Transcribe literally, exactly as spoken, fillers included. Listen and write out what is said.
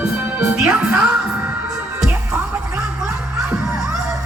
เดี๋ยวน้อง เก็บของไปจากร้านกูเลย